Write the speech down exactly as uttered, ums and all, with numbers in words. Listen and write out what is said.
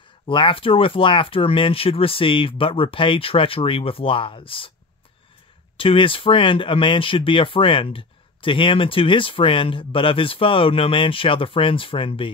Laughter with laughter men should receive, but repay treachery with lies. To his friend a man should be a friend, to him and to his friend, but of his foe no man shall the friend's friend be.